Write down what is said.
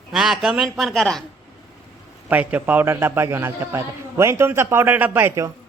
हा, कमेंट पण करा. पाहिजे पावडर डब्बा घेऊन आला पाहिजे. वहीन, तुमचा पावडर डब्बा आहे तो.